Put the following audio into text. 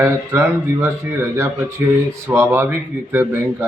3 દિવસની રજા પછી સ્વાભાવિક રીતે બેંક.